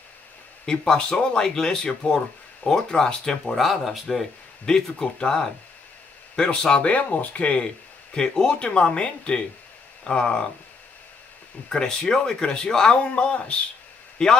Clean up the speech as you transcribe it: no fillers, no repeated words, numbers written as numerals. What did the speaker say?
Y pasó la iglesia por otras temporadas de dificultad. Pero sabemos que últimamente creció y creció aún más. Y